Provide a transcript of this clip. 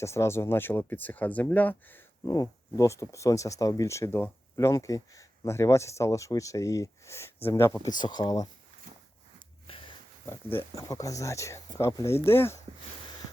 Сразу почало підсихати земля. Ну, доступ сонця став більший до пленки, нагріватися стало швидше, і земля попідсохала. Так, де показати? Капля йде.